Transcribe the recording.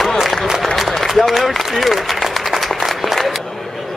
Ja veus, tio.